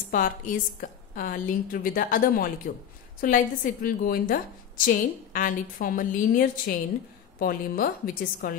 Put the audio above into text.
Part is linked with the other molecule. So like this it will go in the chain and it form a linear chain polymer which is called.